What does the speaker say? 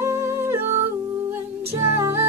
and